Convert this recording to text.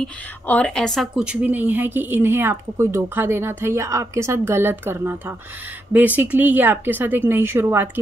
और ऐसा कुछ भी नहीं है कि इन्हें आपको कोई धोखा देना था या आपके साथ गलत करना था। बेसिकली ये आपके साथ एक नई शुरुआत की।